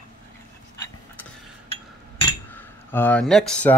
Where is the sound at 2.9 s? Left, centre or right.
Centre.